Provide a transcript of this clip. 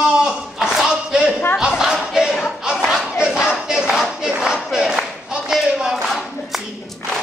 あさってあさってあさってさてさてさてさては何。